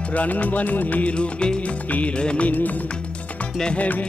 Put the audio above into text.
රන්වන් හිරුගේ කිරණින් නැහැවි.